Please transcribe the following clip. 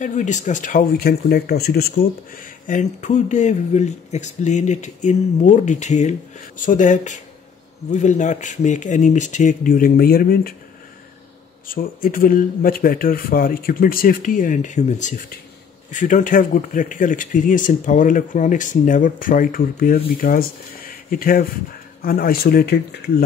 And we discussed how we can connect oscilloscope, and today we will explain it in more detail so that we will not make any mistake during measurement. So it will much better for equipment safety and human safety. If you don't have good practical experience in power electronics, never try to repair because it have unisolated